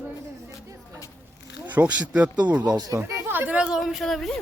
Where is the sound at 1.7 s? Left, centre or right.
Centre.